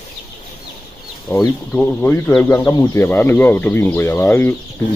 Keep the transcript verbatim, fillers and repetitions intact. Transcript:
O yu twew'a ngamutĩa vaa nĩw'o tũvingũĩa vaa.